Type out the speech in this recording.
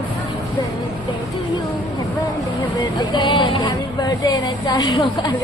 Birthday to you. Happy birthday, happy birthday. โอเค Happy birthday นะจ๊ะน้องอ